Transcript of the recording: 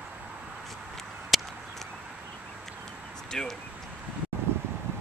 Let's do it.